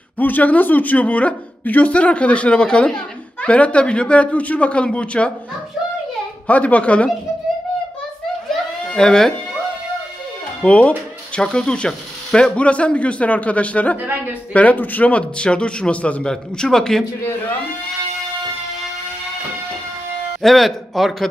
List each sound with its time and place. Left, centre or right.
0.2 s a woman's voice: left
6.4 s a woman's voice: left
8.9 s speech: centre
10.6 s speech: left
11.4 s a woman's voice: left
16.3 s speech: centre
20.4 s speech: centre